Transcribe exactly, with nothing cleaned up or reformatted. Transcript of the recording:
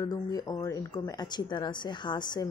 दूँगी और इनको मैं अच्छी तरह से हाथ से।